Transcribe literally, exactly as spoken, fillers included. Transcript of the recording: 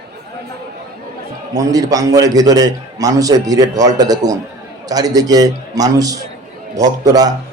মন্দির প্রাঙ্গণের ভেতরে মানুষের ভিড়ের ঢলটা দেখুন, চারিদিকে মানুষ, ভক্তরা।